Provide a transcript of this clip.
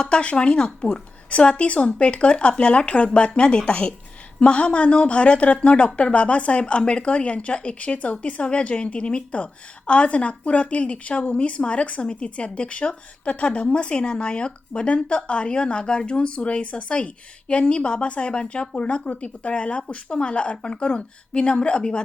आकाशवाणी नागपूर. स्वाती सोनपेठकर आपल्याला ठळक बातम्या देत आहे. महामानव भारतरत्न डॉक्टर बाबासाहेब आंबेडकर यांच्या 134व्या जयंतीनिमित्त आज नागपुरातील दीक्षाभूमी स्मारक समितीचे अध्यक्ष तथा धम्मसेना नायक भदंत आर्य नागार्जुन सुरई ससाई यांनी बाबासाहेबांच्या पूर्णाकृती पुतळ्याला पुष्पमाला अर्पण करून विनम्र अभिवादन.